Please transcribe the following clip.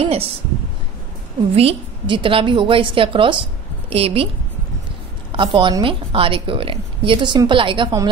Minus we जितना भी होगा इसके across AB upon में आर इक्विवेलेंट। ये तो सिंपल I का फॉर्मूला।